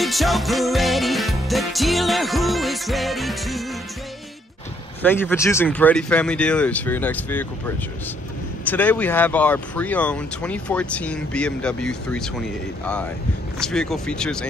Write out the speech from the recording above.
Joe Paretti, the dealer who is ready to trade. Thank you for choosing Paretti Family Dealers for your next vehicle purchase. Today we have our pre-owned 2014 BMW 328i. This vehicle features a